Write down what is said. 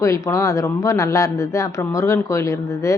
கோயில் போனோம், அது ரொம்ப நல்லா இருந்தது. அப்புறம் முருகன் கோயில் இருந்தது.